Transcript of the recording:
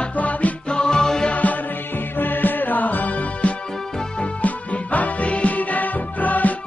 Tua vittoria arriverà. Mi batti dentro il